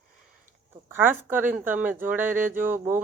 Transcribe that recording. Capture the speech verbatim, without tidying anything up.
તો ખાસ કરીને તમે જોડાઈ રહેજો. બહુ.